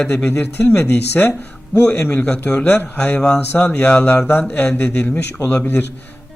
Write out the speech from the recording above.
Belirtilmediyse bu emülgatörler hayvansal yağlardan elde edilmiş olabilir.